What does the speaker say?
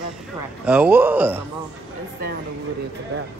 I was. Come on. That's sandalwood and tobacco.